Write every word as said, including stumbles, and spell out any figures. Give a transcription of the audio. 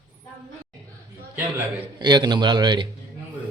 કેમ લાગે? એક નંબર. હાલો, રેડી.